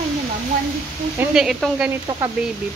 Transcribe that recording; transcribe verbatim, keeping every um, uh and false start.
Kanya, ma'am, one week po siya. Hindi, itong ganito ka baby.